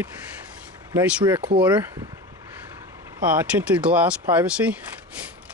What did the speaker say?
Nice rear quarter, tinted glass, privacy.